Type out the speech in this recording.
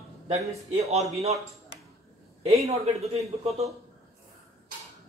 That means A or B not. এই not গেটের দুটো ইনপুট কত?